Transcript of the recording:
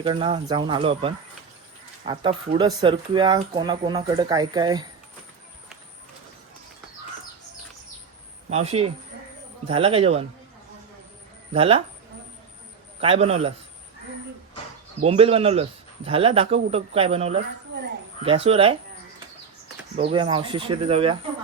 इकडनं जाऊन आलो आपण. आता पुढं सरकूया, कोणाकोणाकडे काय काय. मावशी, झाला काय जेवण? झाला? काय बनवलास? बोंबील बनवलंस? झाला? दाखव कुठं काय बनवलंस. गॅसवर आहे. बघूया, मावशीशी ते जाऊया.